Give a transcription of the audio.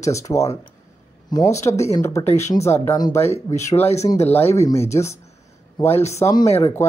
Chest wall. Most of the interpretations are done by visualizing the live images, while some may require